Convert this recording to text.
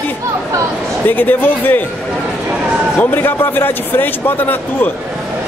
Tem que devolver. Vamos brigar pra virar de frente, bota na tua.